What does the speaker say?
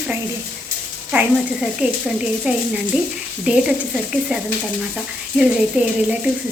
Friday. Time వచ్చేసరికి 8:20 అయితే అయిందండి. డేట్ వచ్చేసరికి 7th అనమాట. ఈరోజు అయితే రిలేటివ్స్.